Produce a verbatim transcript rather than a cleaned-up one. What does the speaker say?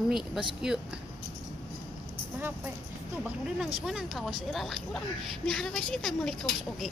Mi bosku. Maaf we. Tuh baru nang menang kaos lalaki urang ni hareureus kita meuli kaos oge.